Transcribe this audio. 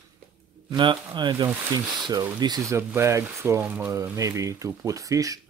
No, I don't think so. This is a bag from maybe to put fish.